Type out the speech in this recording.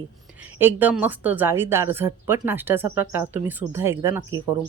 एकदम मस्त जाळीदार झटपट नाश्त्याचा प्रकार तुम्ही सुद्धा एकदा नक्की करून.